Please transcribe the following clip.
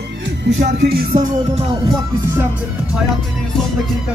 Bu şarkı insanoğluna ufak bir sistemdir. Hayat dediğin son dakika.